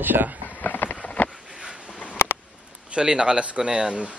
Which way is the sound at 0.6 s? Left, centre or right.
Left.